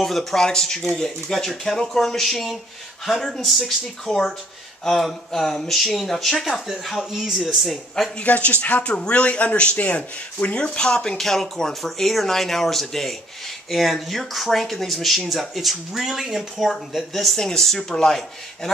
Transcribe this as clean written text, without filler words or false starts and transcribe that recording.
Over the products that you're going to get. You've got your kettle corn machine, 160 quart machine. Now check out how easy this thing. You guys just have to really understand when you're popping kettle corn for 8 or 9 hours a day and you're cranking these machines up, it's really important that this thing is super light. And